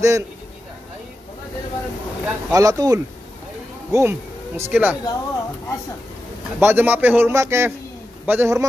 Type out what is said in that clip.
Ala tul. Gum, muskila. Baden mafi hurma kef? Baden hurma.